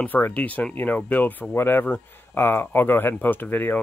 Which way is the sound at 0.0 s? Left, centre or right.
Left.